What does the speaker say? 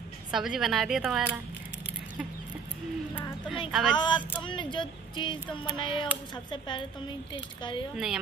सब्जी बना दी है तुम्हारा। ना तुम ही खाओ, अब तुमने जो चीज़ तुम बनाई हो वो सबसे पहले तुम ही टेस्ट करियो। नहीं।